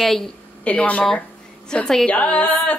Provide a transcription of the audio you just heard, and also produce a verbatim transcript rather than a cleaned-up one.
A It normal. So it's like a yes! glaze.